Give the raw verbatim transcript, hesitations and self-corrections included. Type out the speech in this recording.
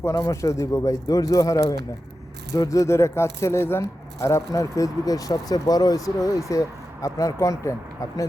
পরামর্শ দিব ভাই, ধৈর্য হারাবেন না, ধৈর্য ধরে কাজ চালিয়ে যান। আর আপনার ফেসবুকের সবচেয়ে বড় হয়েছে হয়েছে আপনার কন্টেন্ট। আপনি।